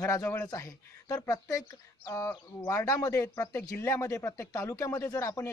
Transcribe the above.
घराजवळच आहे. तर प्रत्येक वार्डामध्ये, प्रत्येक जिल्ह्यामध्ये, प्रत्येक तालुक्यामध्ये जर आपण.